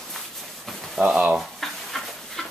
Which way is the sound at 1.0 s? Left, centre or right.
Centre.